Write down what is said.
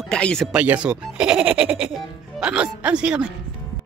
Cállese, payaso. Vamos, vamos, sígame.